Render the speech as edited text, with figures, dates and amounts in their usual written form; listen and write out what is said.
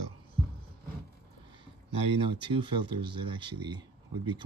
Now you know two filters that actually would be